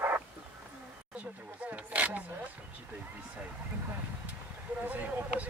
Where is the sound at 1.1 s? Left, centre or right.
Right.